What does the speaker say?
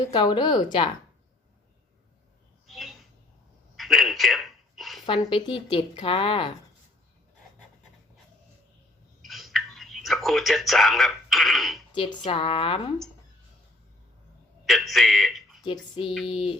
คือเก่าเด้อจ้ะ เน้น7 ฟันไปที่7ค่ะ จับคู่73ครับ 73 74 74